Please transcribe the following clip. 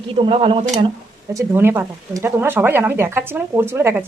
কি তোমরা ভালো মতন জানো, হচ্ছে ধনে পাতা। তো এটা তোমরা সবাই জানো, আমি দেখাচ্ছি মানে করছি বলে দেখাচ্ছি।